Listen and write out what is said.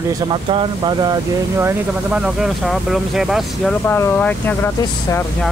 Disematkan pada Genio ini teman-teman. Oke, sebelum saya bahas, jangan lupa like-nya gratis, share-nya.